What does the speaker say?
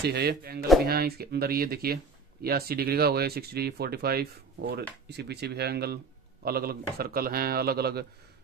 है ये एंगल भी है इसके अंदर, ये देखिए ये 80 डिग्री का हो गया, 60, 45, और इसके पीछे भी है एंगल, अलग अलग सर्कल हैं, अलग अलग।